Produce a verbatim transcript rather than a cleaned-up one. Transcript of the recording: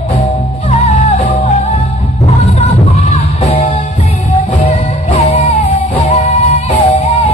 Oh, oh, oh, the one little thing that you can.